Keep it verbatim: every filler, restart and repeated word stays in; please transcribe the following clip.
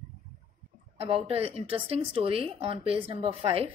About an interesting story on page number five.